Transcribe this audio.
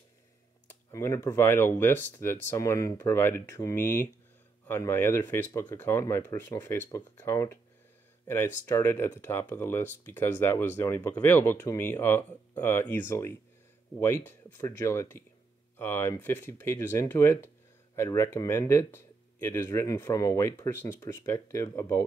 I'm going to provide a list that someone provided to me on my other Facebook account, my personal Facebook account, and I started at the top of the list because that was the only book available to me easily. White Fragility. I'm 50 pages into it. I'd recommend it. It is written from a white person's perspective about